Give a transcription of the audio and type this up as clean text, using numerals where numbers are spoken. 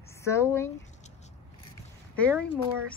Sewing, Ferry-Morse.